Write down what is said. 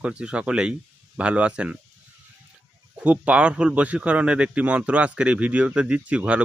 করছি সকলেই ভালো আছেন। খুব পাওয়ারফুল বশীকরণের একটি মন্ত্র আজকের এই ভিডিওতে দিচ্ছি। ঘরে।